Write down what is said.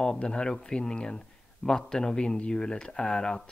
Av den här uppfinningen, vatten- och vindhjulet, är att.